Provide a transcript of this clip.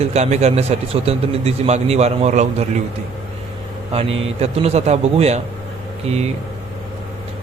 कामे करण्यासाठी स्वतंत्र निधीची मागणी वारंवार लावून धरली होती. आणि त्यातूनच आता बघूया की.